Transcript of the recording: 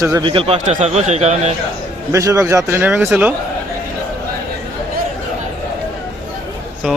যে বিকেল 5টায় ছাড়বো, সেই কারণে বেশিরভাগ যাত্রী নেমে গেছিলো। তো।